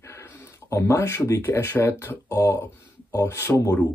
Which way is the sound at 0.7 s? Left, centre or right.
Left.